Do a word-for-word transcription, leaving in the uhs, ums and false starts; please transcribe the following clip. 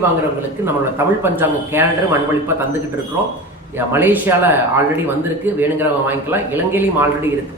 வாங்குறவங்களுக்கு நம்மளோட தமிழ் பஞ்சாங்கம் கேலண்டரும் அன்பளிப்பாக தந்துக்கிட்டு இருக்கிறோம். மலேசியாவில் ஆல்ரெடி வந்திருக்கு, வேணுங்கிறவங்க வாங்கிக்கலாம். இலங்கையிலையும் ஆல்ரெடி இருக்கு.